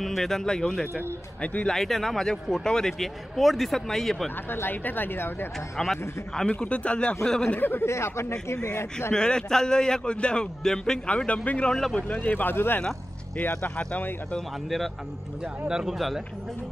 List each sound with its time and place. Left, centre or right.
0.0 s a man's voice: centre
1.4 s speech: left
1.7 s a man's voice: centre
4.5 s speech: left
5.8 s speech: centre
6.4 s speech: centre
7.8 s speech: left
9.1 s a man's voice: centre
12.1 s speech: left
13.7 s speech: left
15.4 s speech: centre